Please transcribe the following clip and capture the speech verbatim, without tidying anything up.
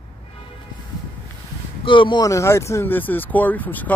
Good morning, Hudson. This is Corey from Chicago.